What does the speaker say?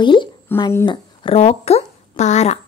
മണ്ണ്, റോക്ക് പാറ.